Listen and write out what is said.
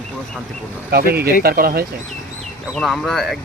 পুরো শান্তিপূর্ণ। কাউকে কি গ্রেপ্তার করা হয়েছে? এখন আমরা এক।